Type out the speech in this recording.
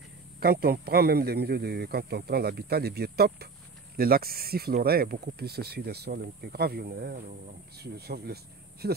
Quand on prend même le milieu quand on prend l'habitat, les biotopes, le laxiflora est beaucoup plus sur des sols un peu gravillonnaires, sur le